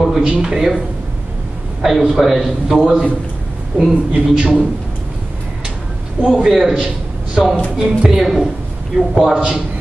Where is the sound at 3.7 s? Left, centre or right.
Centre.